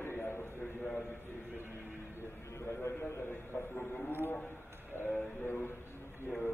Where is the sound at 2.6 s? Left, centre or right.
Left.